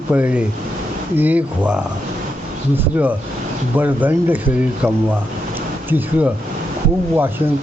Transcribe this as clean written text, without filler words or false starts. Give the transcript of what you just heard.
पहिले एक व्हा. दुसरं, बलदंड शरीर कमवा. तिसरं, खूप वाचन.